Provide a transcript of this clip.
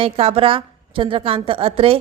Kabra, Chandrakant Atre.